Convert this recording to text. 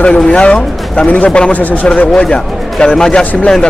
Iluminado. También incorporamos el sensor de huella, que además ya simplemente